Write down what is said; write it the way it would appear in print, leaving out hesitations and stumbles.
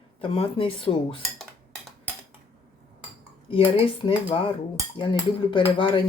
Томатний соус. Я рис не вару. Я не люблю переварені.